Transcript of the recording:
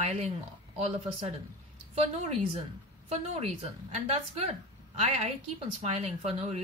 Smiling all of a sudden for no reason, for no reason. And that's good. I keep on smiling for no reason.